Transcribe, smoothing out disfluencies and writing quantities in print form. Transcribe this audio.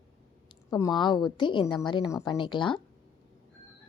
இப்போ மாவு ஊற்றி இந்த மாதிரி நம்ம பண்ணிக்கலாம்.